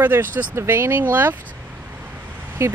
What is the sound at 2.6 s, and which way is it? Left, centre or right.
Speech, right.